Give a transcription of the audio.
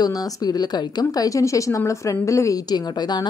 ഒന്ന് സ്പീഡിൽ കഴിക്കും. കഴിച്ചതിന് ശേഷം നമ്മൾ ഫ്രണ്ടിൽ വെയിറ്റ് ചെയ്യും കേട്ടോ. ഇതാണ്.